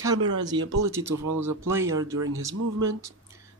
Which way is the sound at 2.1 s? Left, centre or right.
Right.